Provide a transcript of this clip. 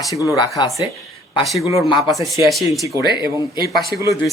পাশিগুলো রাখা আছে, পাশিগুলোর মাপ আছে 86 ইঞ্চি করে এবং এই পাশিগুলো দুই।